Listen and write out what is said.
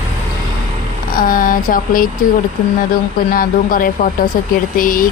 Chocolate കൊടുക്കുന്നതും പിന്നെ അതും കുറേ ഫോട്ടോസൊക്കെ എടുത്ത്. ഈ